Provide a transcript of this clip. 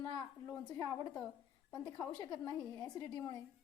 लोणचं हे आवडतं, पण ते खाऊ शकत नाही ॲसिडिटीमुळे.